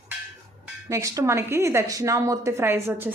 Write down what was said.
Next మనకి Dakshinamurthy price వచ్చేసి.